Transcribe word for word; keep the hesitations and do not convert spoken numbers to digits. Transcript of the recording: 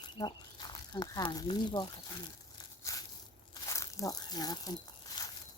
เลาะ ข้างๆนี่มีบ่ค่ะพี่น้อง เลาะหากัน